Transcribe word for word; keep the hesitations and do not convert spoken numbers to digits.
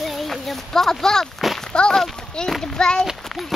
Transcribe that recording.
Bob, Bob, Bob, in the bay.